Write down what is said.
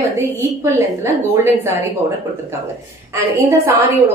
வந்து equal லென்த்ல golden sorry border கொடுத்திருக்காங்க. And இந்த சாரியோட